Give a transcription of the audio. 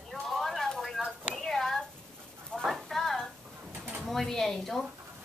Hola, buenos días. ¿Cómo estás? Muy bien, ¿y tú?